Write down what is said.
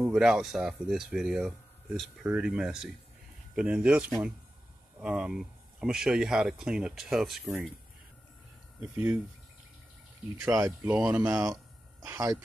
Move it outside for this video. It's pretty messy. But in this one, I'm gonna show you how to clean a tough screen. If you try blowing them out, high